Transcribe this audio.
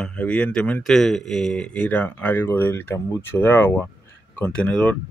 Evidentemente era algo del tambucho de agua, contenedor.